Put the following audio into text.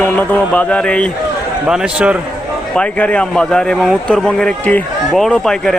অন্যতম বাজার এই বানেশ্বর পাইকারি আম বাজার এবং উত্তরবঙ্গের একটি বড় পাইকারি।